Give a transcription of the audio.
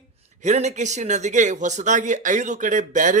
ಹಿರಣ್ಯಕೇಶಿ ನದಿಗೆ ಹೊಸದಾಗಿ 5 ಕಡೆ ಬ್ಯಾರೇಜ್.